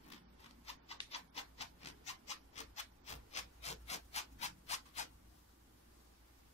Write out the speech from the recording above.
(no speech)